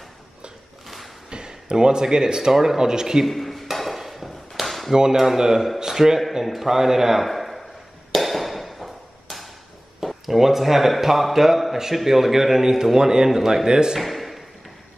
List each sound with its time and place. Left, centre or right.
0.8 s a sound: centre
1.3 s speech: right
3.3 s speech: centre
3.7 s chop: centre
4.9 s a man's voice: right
7.2 s a sound: centre
10.0 s a man's voice: centre
13.4 s a man's voice: centre
13.7 s speech: right
13.9 s a sound: centre